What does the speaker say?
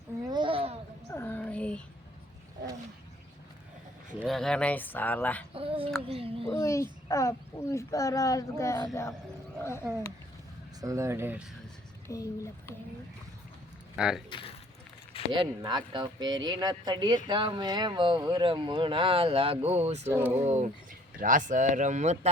નહીં સાલા. પુષ્પરાજ ગયા. એ નાક પહેરી નથડી તમે બહુ રમણા લાગો છો, રાસ રમતા.